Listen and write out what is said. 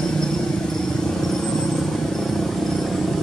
(no speech)